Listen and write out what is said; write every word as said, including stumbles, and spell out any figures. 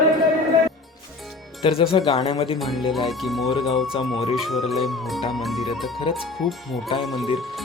तर जसं गाण्यामध्ये म्हणलेलं आहे की मोरगावचा मोरेश्वर लय मोठा मंदिर आहे, तर खरंच खूप मोठा आहे मंदिर.